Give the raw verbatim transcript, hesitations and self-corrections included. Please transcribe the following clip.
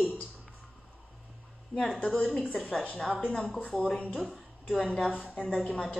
Eight. ഇനി അടുത്തത് ഒരു മിക്സഡ് ഫ്രാക്ഷൻ. അവിടെ നമുക്ക് four into two and half എന്താക്കി മാറ്റാം?